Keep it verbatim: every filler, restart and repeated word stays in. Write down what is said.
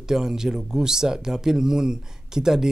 Angelo Gousse, gen anpil moun ki tande.